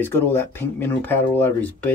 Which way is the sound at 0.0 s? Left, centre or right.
Centre.